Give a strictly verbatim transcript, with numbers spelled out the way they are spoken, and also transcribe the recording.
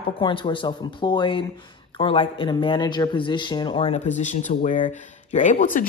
Capricorns who are self-employed or like in a manager position or in a position to where you're able to